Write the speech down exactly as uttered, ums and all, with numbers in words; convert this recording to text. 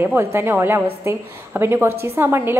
അതേപോലെ തന്നെ ഓല അവസ്ഥയും. അപ്പം ഇനി കുറച്ച് ദിവസം ആ മണ്ണിൽ.